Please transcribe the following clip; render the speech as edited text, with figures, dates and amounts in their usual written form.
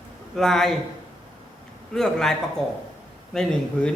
ลาย เลือกลายประกอบในหนึ่งผืน